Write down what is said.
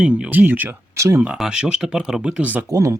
Діюча, чинна. А що ж тепер робити з законом?